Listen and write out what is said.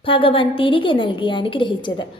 ഭഗവാൻ തിരികെ നൽകി അനുഗ്രഹിച്ചത്.